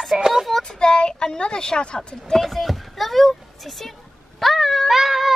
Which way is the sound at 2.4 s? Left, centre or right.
Centre.